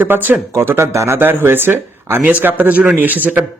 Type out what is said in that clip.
পাচ্ছেন কতটা দানাদার হয়েছে। আমি আজকে আপনাদের জন্য নিয়ে এসেছি একটা